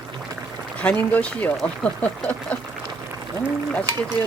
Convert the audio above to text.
간인 것이요. 맛있게.